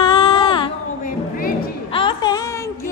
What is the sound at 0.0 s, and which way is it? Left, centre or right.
Music, centre.